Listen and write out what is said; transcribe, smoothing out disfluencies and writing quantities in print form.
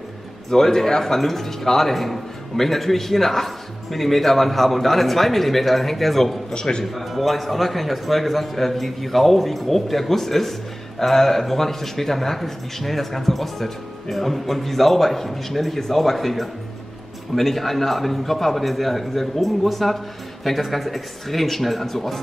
Sollte er vernünftig gerade hängen. Und wenn ich natürlich hier eine 8 Millimeter Wand habe und da eine 2 Millimeter, dann hängt der so. Das ist richtig. Woran ich es auch noch kenne, ich habe es vorher gesagt, wie rau, wie grob der Guss ist. Woran ich das später merke, ist, wie schnell das Ganze rostet. Ja. Und wie schnell ich es sauber kriege. Und wenn ich einen Klopfer habe, der einen sehr groben Guss hat, fängt das Ganze extrem schnell an zu rosten.